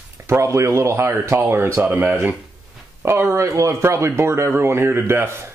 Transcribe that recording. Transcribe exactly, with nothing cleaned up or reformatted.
Probably a little higher tolerance, I'd imagine. Alright, well, I've probably bored everyone here to death.